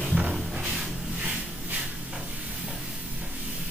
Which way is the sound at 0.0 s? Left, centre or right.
Right.